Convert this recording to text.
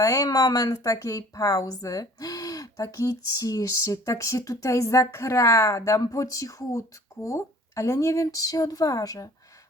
I moment takiej pauzy, takiej ciszy, tak się tutaj zakradam po cichutku, ale nie wiem, czy się odważę.